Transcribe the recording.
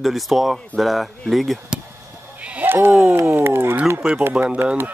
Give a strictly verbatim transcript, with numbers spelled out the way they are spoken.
De l'histoire de la ligue. Oh, loupé pour Brandon.